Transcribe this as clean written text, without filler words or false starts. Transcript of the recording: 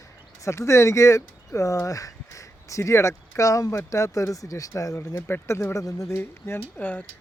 സത്യത്തിൽ എനിക്ക് ചിരി അടക്കാൻ പറ്റാത്തൊരു സിറ്റുവേഷൻ ആയതുകൊണ്ട് ഞാൻ പെട്ടെന്ന് ഇവിടെ നിന്നത് ഞാൻ.